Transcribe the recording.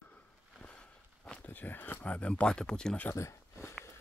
Deci mai avem parte puțin așa de